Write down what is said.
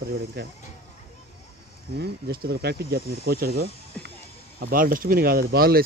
చూడు ఇంకా జస్ట్ అది ప్రాక్టీస్ చేస్తుంది కోచ్. అడుగు, ఆ బాల్ డస్ట్బిన్ కాదు, అది బాల్.